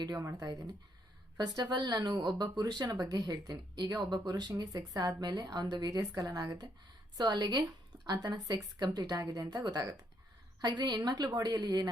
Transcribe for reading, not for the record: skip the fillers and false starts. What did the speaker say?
Video ಮಾಡ್ತಾ ಇದ್ದೀನಿ. First of all ನಾನು ಒಬ್ಬ ಪುರುಷನ ಬಗ್ಗೆ ಹೇಳ್ತೀನಿ. ಈಗ ಒಬ್ಬ ಪುರುಷನಿಗೆ ಸೆಕ್ಸ್ ಆದಮೇಲೆ ಅವನದು ವೀರ್ಯಸ್ಖಲನ ಆಗುತ್ತೆ. ಸೊ ಅಲ್ಲಿಗೆ ಆತನ ಸೆಕ್ಸ್ ಕಂಪ್ಲೀಟ್ ಆಗಿದೆ ಅಂತ ಗೊತ್ತಾಗುತ್ತೆ. ಹಾಗೆ ಹೆಣ್ಮಕ್ಳ ಬಾಡಿಯಲ್ಲಿ.